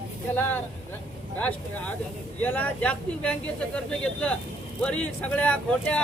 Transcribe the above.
याला जागतिक बँकेचं कर्ज घेतलं. वरील सगळ्या खोट्या.